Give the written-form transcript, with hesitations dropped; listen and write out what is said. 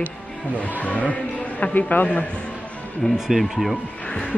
Hello, Sarah. Happy Vlogmas. And same to you.